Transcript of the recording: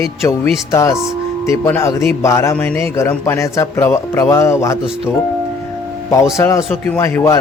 24 तास, ते पण अगदी 12 महिने गरम पाण्याचा प्रवाह वाहत असतो. पावसाळा असो किंवा हिवाळा.